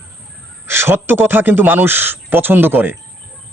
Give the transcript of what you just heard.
সত্য কথা কিন্তু মানুষ পছন্দ করে।